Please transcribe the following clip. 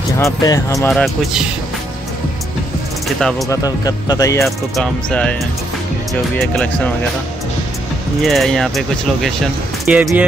यहाँ पे हमारा कुछ किताबों का तो पता ही है आपको, काम से आए हैं जो भी है कलेक्शन वगैरह। ये है यहाँ पे कुछ लोकेशन। ये भी है।